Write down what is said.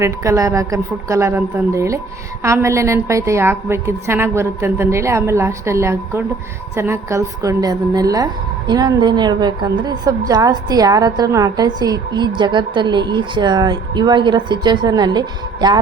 Red colour ಹಾಕೊಂಡು food colour ಅಂತಂದೇಳಿ. ಆಮೇಲೆ ನೆನಪಾಯ್ತು, ಹಾಕ್ಬೇಕಿದ್ದು ಚೆನ್ನಾಗಿ ಬರುತ್ತೆ ಅಂತಂದೇಳಿ. ಆಮೇಲೆ ಲಾಸ್ಟಲ್ಲಿ ಹಾಕ್ಕೊಂಡು ಚೆನ್ನಾಗಿ ಕಲಿಸ್ಕೊಂಡೆ ಅದನ್ನೆಲ್ಲ. ಇನ್ನೊಂದೇನು ಹೇಳ್ಬೇಕಂದ್ರೆ, ಸ್ವಲ್ಪ ಜಾಸ್ತಿ ಯಾರ ಹತ್ರನೂ ಅಟ್ಯಾಚ್ ಈ ಜಗತ್ತಲ್ಲಿ, ಇವಾಗಿರೋ ಸಿಚುವೇಶನಲ್ಲಿ ಯಾರ.